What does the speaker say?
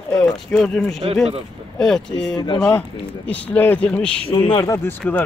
Evet, gördüğünüz gibi evet, buna istila edilmiş. Şunlar da dışkılar.